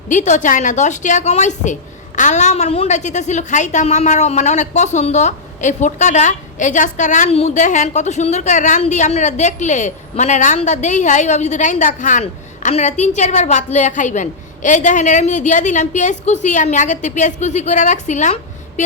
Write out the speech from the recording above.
দিত চায় না, 10 টাকা কমাইছে। আল্লাহ, আমার মনটা চেতেছিল খাইতাম, আমার মানে অনেক পছন্দ এই ফুটকাটা। এই জাসকা রান মু দেখেন কত সুন্দর করে রান দিয়ে, আপনারা দেখলে মানে রান্দা দেই হয়, এইভাবে যদি রান্দা খান আপনারা 3-4 বার ভাত লইয়া খাইবেন। এই দেখেন, এর মধ্যে দিয়া দিলাম পেঁয়াজ কুচি, আমি আগের থেকে পেঁয়াজ কুচি করে রাখছিলাম।